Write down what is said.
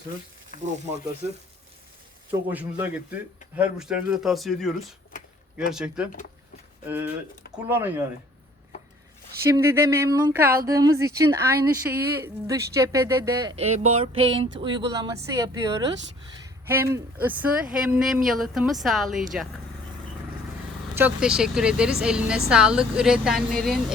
Brock markası. Çok hoşumuza gitti. Her müşterimize de tavsiye ediyoruz. Gerçekten. Kullanın yani. Şimdi de memnun kaldığımız için aynı şeyi dış cephede de bor paint uygulaması yapıyoruz. Hem ısı hem nem yalıtımı sağlayacak. Çok teşekkür ederiz. Eline sağlık. Üretenlerin